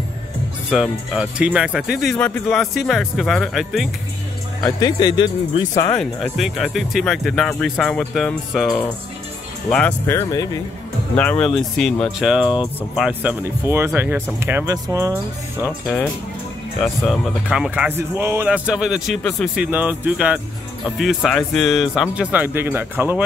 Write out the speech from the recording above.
Some T-Max. I think these might be the last T-Max because I think they didn't re-sign. I think T-Mac did not re-sign with them, so last pair maybe. Not really seeing much else. Some 574s right here, some canvas ones. Okay. Got some of the Kamikazes. Whoa, that's definitely the cheapest we've seen those. Do got a few sizes. I'm just not digging that colorway.